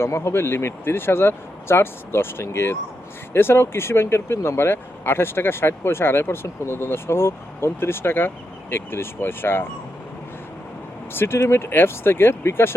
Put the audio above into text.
জমা হবে, limit 30,000, charge 10 ringgit. এছাড়াও কৃষি ব্যাংকের পিন নাম্বারে 28 টাকা 60 পয়সা, 2.5% প্রণোদনা সহ 29 টাকা 31 পয়সা। City remit apps থেকে বিকাশ।